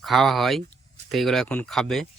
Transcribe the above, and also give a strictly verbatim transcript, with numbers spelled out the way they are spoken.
খাওয়া হয়, তো এগুলো এখন খাবে।